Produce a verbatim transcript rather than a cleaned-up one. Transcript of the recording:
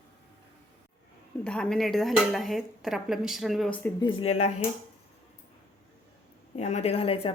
दहा मिनिट झालेलं आहे, तर आपलं मिश्रण व्यवस्थित भिजलेलं आहे. यामध्ये घालायचं.